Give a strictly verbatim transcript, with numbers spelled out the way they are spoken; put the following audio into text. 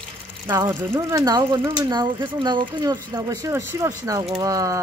나오도 넣으면 나오고 넣으면 나오고 계속 나오고 끊임없이 나오고 쉼 없이 나오고. 와.